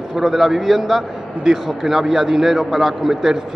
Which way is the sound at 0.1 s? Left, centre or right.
Centre.